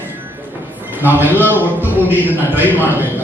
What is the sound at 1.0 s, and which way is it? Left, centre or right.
Speech, right.